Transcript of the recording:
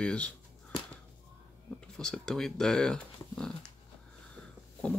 Para você ter uma ideia, né, como